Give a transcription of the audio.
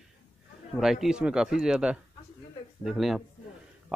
Variety इसमें काफ़ी ज़्यादा है, देख लें आप।